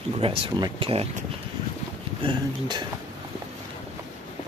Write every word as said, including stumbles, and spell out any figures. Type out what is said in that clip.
Grass for my cat, and.